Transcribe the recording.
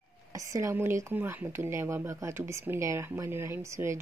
अस्सलामुअलैकुम रहमतुल्लाहि व बरकातुहू। बिस्मिल्लाहिर्रहमानिर्रहीम। सूरह।